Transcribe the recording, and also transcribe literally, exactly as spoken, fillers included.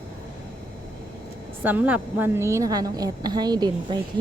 สำหรับวันนี้นะคะน้องแอดให้เด่นไปที่